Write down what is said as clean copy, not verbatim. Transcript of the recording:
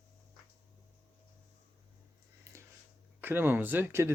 Kremamızı kedi